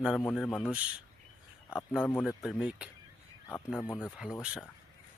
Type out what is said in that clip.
আপনার মনের মানুষ, আপনার মনের প্রেমিক, আপনার মনের ভালোবাসা।